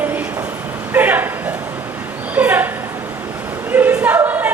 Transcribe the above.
ಬೇಡ, ಬೇಡ, ನೀವು ಸಾವು.